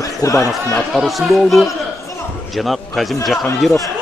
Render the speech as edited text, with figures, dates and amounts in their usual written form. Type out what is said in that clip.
Курбановдун аткаруусунда болду жана Казим Жахангиров.